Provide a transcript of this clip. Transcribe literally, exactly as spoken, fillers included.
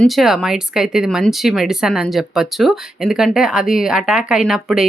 మంచిగా మైట్స్కి అయితే ఇది మంచి మెడిసిన్ అని చెప్పొచ్చు. ఎందుకంటే అది అటాక్ అయినప్పుడు.